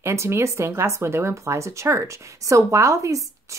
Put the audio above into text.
And to me, a stained glass window implies a church. So while these